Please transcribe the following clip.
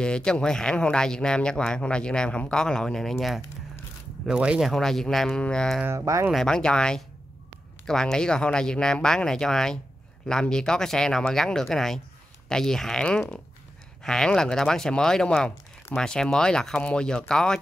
Chứ không phải hãng Honda Việt Nam nha các bạn. Honda Việt Nam không có cái loại này này nha, lưu ý nha. Honda Việt Nam bán cái này bán cho ai? Các bạn nghĩ coi, Honda Việt Nam bán cái này cho ai? Làm gì có cái xe nào mà gắn được cái này? Tại vì hãng là người ta bán xe mới đúng không? Mà xe mới là không bao giờ có.